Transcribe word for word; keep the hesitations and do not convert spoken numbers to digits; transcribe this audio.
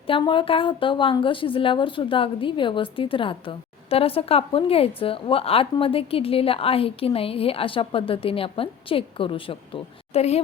त्यामुळे काय होतं, वांगं शिजल्यावर सुद्धा अगदी व्यवस्थित राहतं. तर असं कापून घ्यायचं व आतमध्ये किडलेलं आहे की नाही हे अशा पद्धतीने आपण चेक करू शकतो. तर हे.